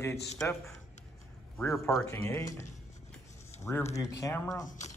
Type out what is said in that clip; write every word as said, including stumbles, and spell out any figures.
Gate step, rear parking aid, rear view camera.